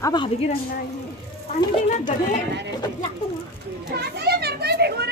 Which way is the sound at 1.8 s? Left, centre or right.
Left.